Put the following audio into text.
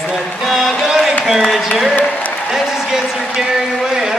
No, don't encourage her. That just gets her carried away.